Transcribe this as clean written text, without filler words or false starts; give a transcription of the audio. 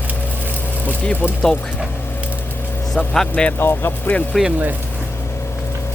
เมื่อกี้ฝนตก สักพักแดดออกครับเปรี้ยงเปรี้ยงเลย